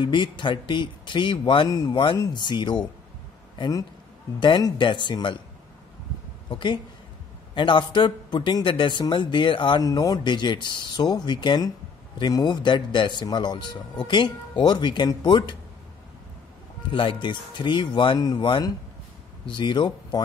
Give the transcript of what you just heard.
Be 3110 and then decimal. Okay, and after putting the decimal there are no digits, so we can remove that decimal also. Okay, or we can put like this 3110.